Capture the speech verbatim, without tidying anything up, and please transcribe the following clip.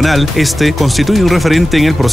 Este constituye un referente en el proceso.